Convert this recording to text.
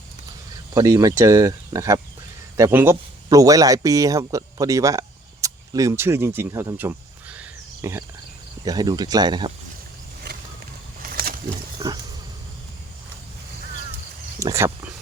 พอดีมาเจอนะครับ แต่ผมก็ปลูกไว้หลายปีครับก็พอดีว่า ลืมชื่อจริง ๆ ครับท่านผู้ชม นี่ฮะ เดี๋ยวให้ดูใกล้ๆนะครับ นะครับ